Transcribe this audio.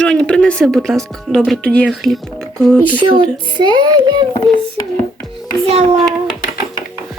Джоні, принеси, будь ласка. Добре, тоді я хліб покладу І ще сюди. оце я взяла.